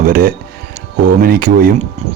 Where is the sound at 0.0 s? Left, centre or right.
Right.